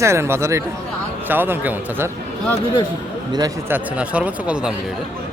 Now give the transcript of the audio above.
চাইলেন বাজারে এটা? চাওয়া দাম কেমন চাচার? হ্যাঁ, 82। 82 চাচ্ছে না। সর্বোচ্চ কত দাম দিল এটা?